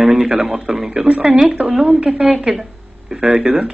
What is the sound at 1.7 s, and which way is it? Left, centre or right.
A man's voice, centre.